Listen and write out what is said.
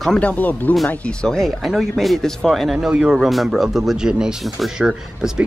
Comment down below blue Nike. So hey, I know you made it this far, and I know you're a real member of the Legit Nation for sure. But speaking